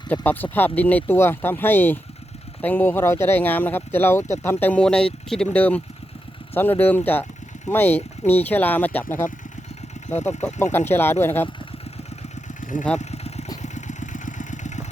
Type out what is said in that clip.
จะปรับสภาพดินในตัวทำให้ แตงโมของเราจะได้งามนะครับเราจะทำแตงโมในที่เดิมๆ ซ้ำเดิมๆจะไม่มีเชื้อรามาจับนะครับ เราต้องป้องกันเชื้อราด้วยนะครับ เห็นไหมครับ